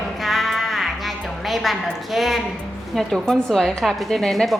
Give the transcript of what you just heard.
ค่ะยายจงในบ้านดอนแคน ยายจูคนสวยค่ะเป็นจังไดในบ่